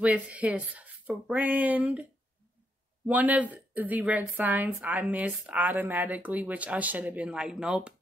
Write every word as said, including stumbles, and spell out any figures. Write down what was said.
With his friend. One of the red signs I missed automatically, which I should have been like, nope.